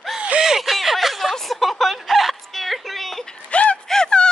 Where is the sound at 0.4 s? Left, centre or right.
Centre.